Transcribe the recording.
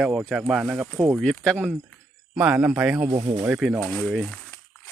ออกจากบ้านนะครับ โควิดจักมัน มานำไผเฮาบ่ฮู้เลยพี่น้องเอ้ย